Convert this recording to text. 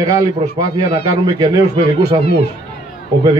Μεγάλη προσπάθεια να κάνουμε και νέους παιδικούς σταθμούς. Ο